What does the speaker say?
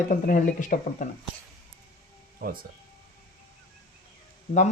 ಆಯ್ತು ಅಂತ ಹೇಳಲಿಕ್ಕೆ ಇಷ್ಟಪಡ್ತೇನೆ. ಹೌದು ಸರ್. ನಮ್ಮ.